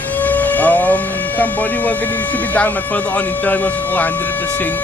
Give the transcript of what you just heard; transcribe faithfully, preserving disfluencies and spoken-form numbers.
Um, some body work needs to be done, but further on internals is all hundred percent.